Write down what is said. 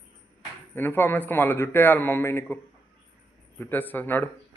Uniform వేసుకో, మళ్ళీ జుట్టు వేయాలి మమ్మీ నీకు. జుట్టు వేస్తున్నాడు.